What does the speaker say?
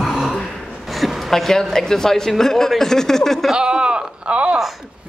I can't exercise in the morning. Ah, ah.